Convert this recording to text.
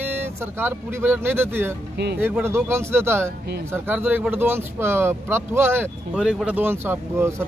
सरकार पूरी बजट नहीं देती है, 1/2 का अंश देता है। सरकार द्वारा 1/2 अंश प्राप्त हुआ है और 1/2 अंश आप।